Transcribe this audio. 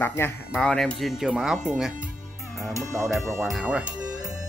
Tập nha, bao anh em xin chưa mở ốc luôn nha. Mức độ đẹp là hoàn hảo rồi.